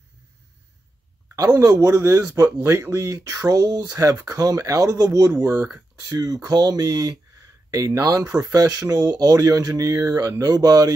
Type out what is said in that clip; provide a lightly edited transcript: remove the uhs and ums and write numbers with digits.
I don't know what it is, but lately trolls have come out of the woodwork to call me a non-professional audio engineer, a nobody.